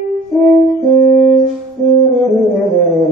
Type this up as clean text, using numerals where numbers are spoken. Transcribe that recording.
(no speech)